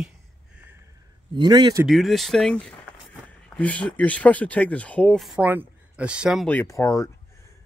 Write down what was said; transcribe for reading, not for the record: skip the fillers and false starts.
You know what you have to do to this thing? You're supposed to take this whole front assembly apart.